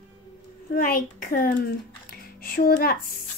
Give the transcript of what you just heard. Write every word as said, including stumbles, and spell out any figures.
Like, um, sure that's.